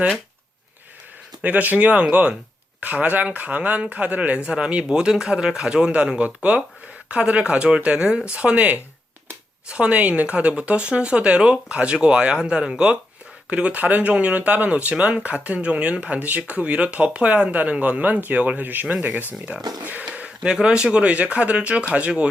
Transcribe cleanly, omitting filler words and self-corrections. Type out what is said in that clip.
그러니까 중요한 건 가장 강한 카드를 낸 사람이 모든 카드를 가져온다는 것과 카드를 가져올 때는 선에 있는 카드부터 순서대로 가지고 와야 한다는 것, 그리고 다른 종류는 따로 놓지만 같은 종류는 반드시 그 위로 덮어야 한다는 것만 기억을 해주시면 되겠습니다. 네, 그런 식으로 이제 카드를 쭉 가지고.